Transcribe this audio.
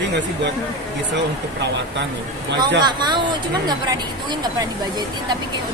Nggak sih buat Gisel untuk perawatan nih? Mau nggak mau, cuman nggak pernah dihitungin, nggak pernah dibajetin, tapi kayak.